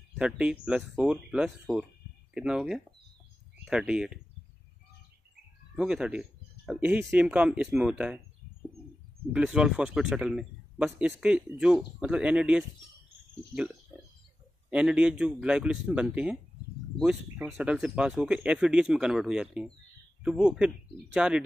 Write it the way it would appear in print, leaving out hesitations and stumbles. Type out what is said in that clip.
30 + 4 + 4 कितना हो गया, 38 हो गया, 38। अब यही सेम काम इसमें होता है glycerol phosphate shuttle में, बस इसके जो मतलब NADH जो ग्लाइकोलिसिस में बनते हैं वो इस शटल से पास होकर FADH में कन्वर्ट हो जाते हैं, तो वो फिर 4।